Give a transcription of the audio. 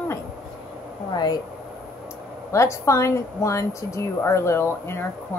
All right, let's find one to do our little inner corner.